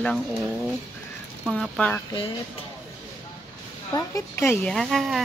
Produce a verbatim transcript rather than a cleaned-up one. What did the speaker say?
Lang oh, mga packet. Bakit kaya?